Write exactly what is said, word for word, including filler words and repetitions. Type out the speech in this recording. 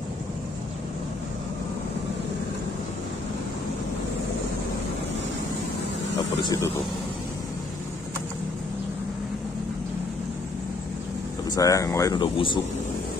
Apa di situ tuh. Tapi sayang yang lain udah busuk.